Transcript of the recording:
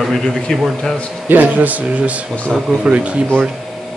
Want me to do the keyboard test? Yeah, just go for the keyboard.